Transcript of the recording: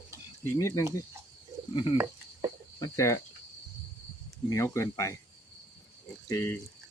อีกนิดนึงสิ มันจะเหนียวเกินไป โอเค